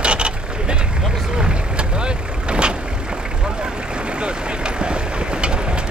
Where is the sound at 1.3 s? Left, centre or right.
Right.